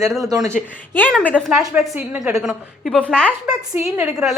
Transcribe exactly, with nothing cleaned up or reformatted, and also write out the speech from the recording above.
இடத்துல தோணுச்சு, ஏன் நம்ம இதை ஃப்ளாஷ்பேக் சீன்னு எடுக்கணும்? இப்போ ஃப்ளாஷ்பேக் சீன் எடுக்கிற.